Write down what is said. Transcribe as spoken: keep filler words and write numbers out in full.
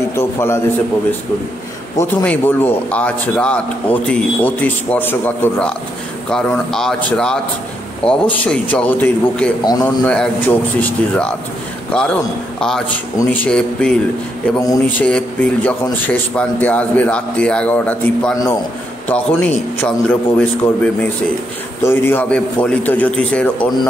ফলাদেশে প্রবেশ করি। প্রথমেই বলবো, আজ রাত অতি অতি স্পর্শকাতর রাত, কারণ আজ রাত অবশ্যই জগতের বুকে অনন্য এক যোগ সৃষ্টির রাত। কারণ আজ উনিশে এপ্রিল এবং উনিশে এপ্রিল যখন শেষ প্রান্তে আসবে রাত্রি এগারোটা তিপ্পান্ন, তখনই চন্দ্র প্রবেশ করবে মেষে, তৈরি হবে ফলিত জ্যোতিষের অন্য।